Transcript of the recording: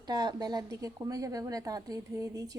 বেলার দিকে কমে যাবে বলে তাড়াতাড়ি ধুয়ে দিয়েছি।